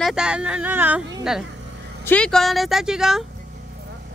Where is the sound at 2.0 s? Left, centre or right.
Centre.